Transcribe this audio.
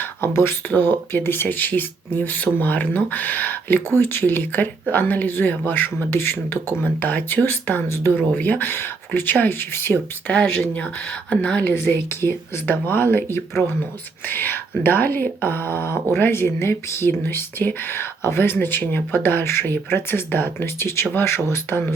або ж 156 днів сумарно, лікуючий лікар аналізує вашу медичну документацію, стан здоров'я, включаючи всі обстеження, аналізи, які здавали, і прогноз. Далі, у разі необхідності визначення подальшої працездатності чи вашого стану.